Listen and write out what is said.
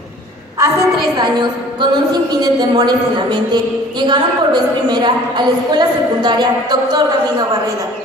Hace 3 años, con un sinfín de temores en la mente, llegaron por vez primera a la escuela secundaria Dr. Gabino Barreda.